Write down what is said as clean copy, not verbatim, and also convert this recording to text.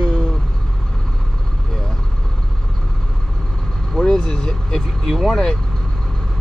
Yeah. What it is is if you want to.